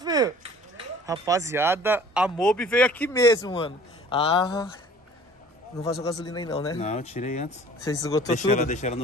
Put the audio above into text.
Meu. Rapaziada, a Mobi veio aqui mesmo, mano. Ah, não vazou gasolina aí não, né? Não, eu tirei antes. Você esgotou tudo? Deixei ela no